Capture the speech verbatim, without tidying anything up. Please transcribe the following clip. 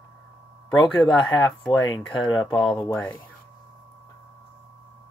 Broke it about halfway and cut it up all the way.